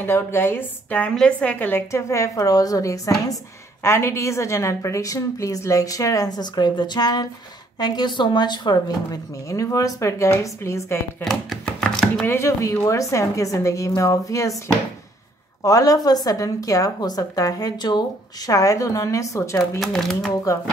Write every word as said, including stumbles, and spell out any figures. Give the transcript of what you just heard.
Out guys, timeless है, collective है, for all zodiac signs and it is a general prediction. Please like, share and subscribe the channel. Thank you so much for being with me. Universe, spirit guides, please guide करें कि मेरे जो viewers हैं उनकी ज़िंदगी में obviously all of a sudden क्या हो सकता है जो शायद उन्होंने सोचा भी नहीं होगा।